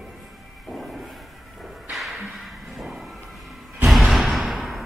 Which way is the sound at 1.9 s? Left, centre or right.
Centre.